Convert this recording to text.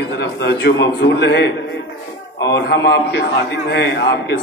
तरफ तवज्जो मबज़ूल रहे और हम आपके खादिम हैं, आपके।